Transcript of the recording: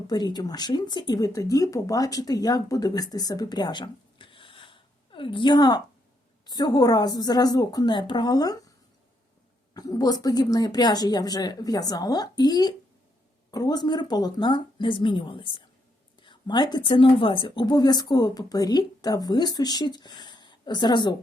Поперіть у машинці, і ви тоді побачите, як буде вести себе пряжа. Я цього разу зразок не прала, бо з подібної пряжі я вже в'язала, і розміри полотна не змінювалися. Майте це на увазі. Обов'язково поперіть та висушіть зразок.